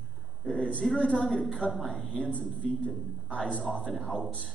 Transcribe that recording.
Is he really telling me to cut my hands and feet and eyes off and out?